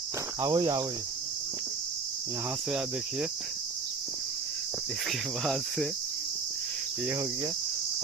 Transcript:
आओ ही आओ ही। यहाँ से आप देखिए, इसके बाद से ये हो गया।